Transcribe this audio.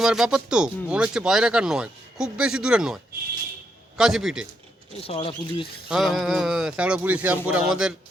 ব্যাপার তো মনে হচ্ছে বাইরেকার নয়, খুব বেশি দূরের নয়, কাছে পিঠে। শেওড়াফুলি। হ্যাঁ, শেওড়াফুলি, শ্যামপুর আমাদের।